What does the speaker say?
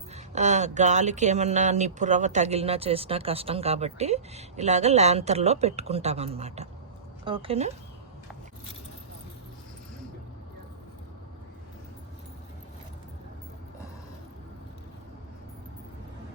గాలికి ఏమన్నా నిప్పురవ్వ తగిలినా చేసినా కష్టం కాబట్టి ఇలాగ ల్యాంతర్లో పెట్టుకుంటాం అన్నమాట. ఓకేనా?